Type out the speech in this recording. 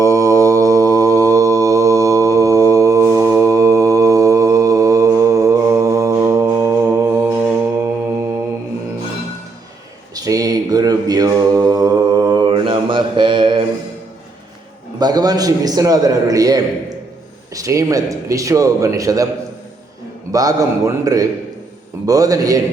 ஸ்ரீ குருப்யோ நமஹ. பகவான் ஸ்ரீ விஸ்வநாதர் அருளிய ஸ்ரீமத் விஸ்வோபனிஷதம் பாகம் 1, போதனை எண்.